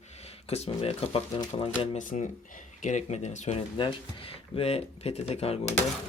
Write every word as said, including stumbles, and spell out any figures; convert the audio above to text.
kısmı veya kapakların falan gelmesini gerekmediğini söylediler. Ve P T T Kargo ile.